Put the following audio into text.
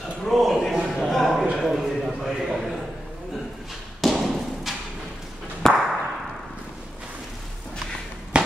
Pronti?